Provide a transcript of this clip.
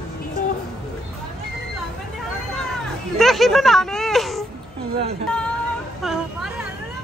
देखिनु नानी।